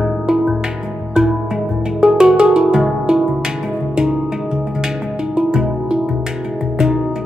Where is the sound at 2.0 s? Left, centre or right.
Centre.